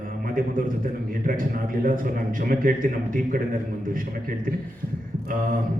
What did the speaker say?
ಮಾಧ್ಯಮದವ್ರ ಜೊತೆ ನಮ್ಗೆ ಇಂಟ್ರಾಕ್ಷನ್ ಆಗಲಿಲ್ಲ. ಸೊ ನಾನು ಕ್ಷಮೆ ಕೇಳ್ತೀನಿ, ನಮ್ಮ ಟೀಮ್ ಕಡೆಯಿಂದ ನಿಮ್ಗೊಂದು ಕ್ಷಮೆ ಕೇಳ್ತೀನಿ.